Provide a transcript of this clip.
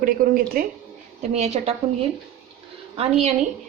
तुकडे करून घेतले तर मी याच्यात टाकून घेईल आणि.